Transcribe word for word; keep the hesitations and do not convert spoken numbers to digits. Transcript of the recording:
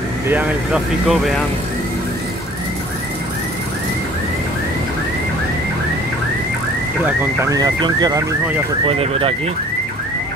Vean el tráfico, vean la contaminación que ahora mismo ya se puede ver aquí.